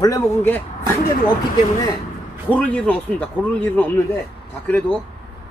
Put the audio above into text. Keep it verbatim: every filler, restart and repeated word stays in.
벌레 먹은 게 한 개도 없기 때문에 고를 일은 없습니다. 고를 일은 없는데, 자, 그래도.